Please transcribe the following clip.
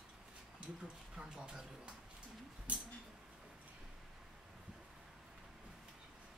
Give to front of everyone.